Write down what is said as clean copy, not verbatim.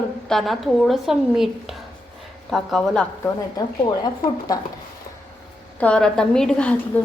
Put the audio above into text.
करताना थोडंसं मीठ टाकावं लागतं, नाहीतर पोळ्या फुटतात. तर आता मीठ घातलं.